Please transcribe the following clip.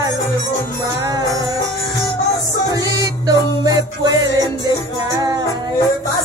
Algo más. Solito me pueden dejar.